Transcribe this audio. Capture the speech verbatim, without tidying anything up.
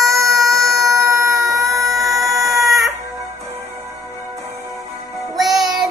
Where